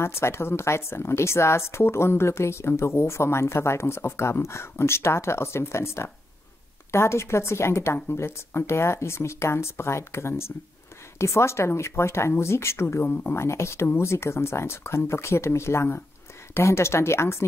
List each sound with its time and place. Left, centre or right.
0.0 s a woman's voice: left